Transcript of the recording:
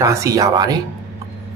တားဆီးရပါတယ်။